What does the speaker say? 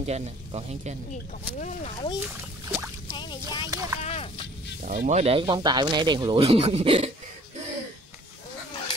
Trên nè, còn hang trên nè. Gì còn nó không nổi. Hang này dai với ta. Trời mới để cái móng tay bữa nay đen lụi luôn.